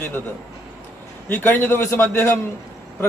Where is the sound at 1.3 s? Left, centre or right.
Left.